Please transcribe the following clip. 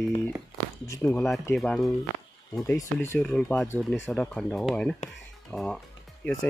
जित्नुखोला टेबाङ हुँदै सुलिचोर रोल्पा जोड्ने सडक खण्ड हो हैन। यो चाहिँ।